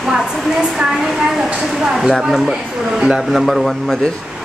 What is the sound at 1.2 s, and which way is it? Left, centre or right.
Hair dryer, centre.